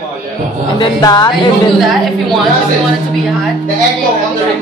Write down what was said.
And then that, and then Yeah, you can do that if you want. If you want it to be hot. The echo on the.